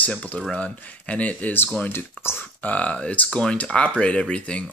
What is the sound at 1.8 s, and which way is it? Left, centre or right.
Speech, left.